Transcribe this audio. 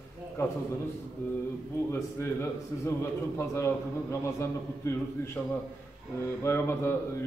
Katıldınız. Bu vesileyle sizin ve tüm pazar halkının Ramazan'ını kutluyoruz. İnşallah bayrama da.